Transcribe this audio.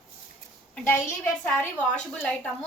Daily wear sari, washable item.